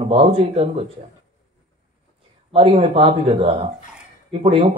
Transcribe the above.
బాగు చేయటానికి వచ్చాను. మరి ఈమె పాపి కదా, ఇప్పుడు ఏం